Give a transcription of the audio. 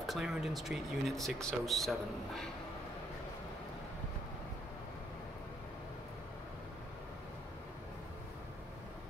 Clarendon Street, Unit 607.